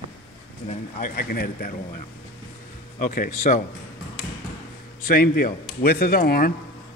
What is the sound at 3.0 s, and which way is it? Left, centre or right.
Speech, left.